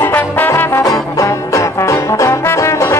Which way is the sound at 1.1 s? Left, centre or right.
Left.